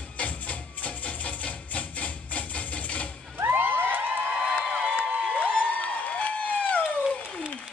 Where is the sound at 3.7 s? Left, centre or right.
Right.